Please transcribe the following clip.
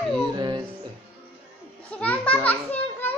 Ires. Sekarang Bapak sekarang.